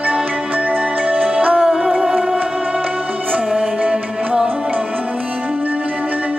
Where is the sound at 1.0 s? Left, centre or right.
Right.